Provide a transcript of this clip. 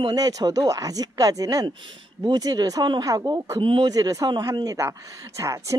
때문에 저도 아직까지는 무지를 선호하고 근무지를 선호합니다. 자,